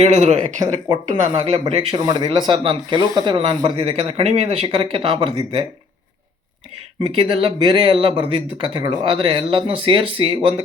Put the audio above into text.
ಹೇಳಿದ್ರು. ಯಾಕೆಂದರೆ ಕೊಟ್ಟು ನಾನು ಆಗಲೇ ಬರೆಯೋಕ್ಕೆ ಶುರು ಮಾಡಿದೆ. ಇಲ್ಲ ಸರ್, ನಾನು ಕೆಲವು ಕಥೆಗಳು ನಾನು ಬರೆದಿದ್ದೆ. ಯಾಕೆಂದರೆ ಕಣಿವೆಯಿಂದ ಶಿಖರಕ್ಕೆ ನಾನು ಬರೆದಿದ್ದೆ, ಮಿಕ್ಕಿದ್ದೆಲ್ಲ ಬೇರೆ ಎಲ್ಲ ಬರೆದಿದ್ದ ಕಥೆಗಳು. ಆದರೆ ಎಲ್ಲದನ್ನೂ ಸೇರಿಸಿ ಒಂದು.